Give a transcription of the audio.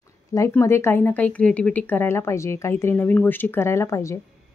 लाईफमध्ये काही ना काही क्रिएटिव्हिटी करायला पाहिजे, काहीतरी नवीन गोष्टी करायला पाहिजे.